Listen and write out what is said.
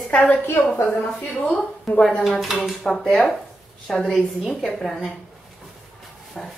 Nesse caso aqui eu vou fazer uma firula, um guardanapinho de papel, xadrezinho, que é pra, né, pra